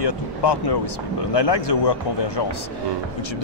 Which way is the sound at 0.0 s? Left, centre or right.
Left.